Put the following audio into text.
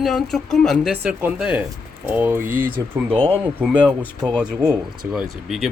년 조금 안 됐을 건데 이 제품 너무 구매하고 싶어가지고 제가 이제.